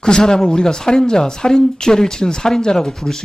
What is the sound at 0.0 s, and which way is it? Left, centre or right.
Speech, centre.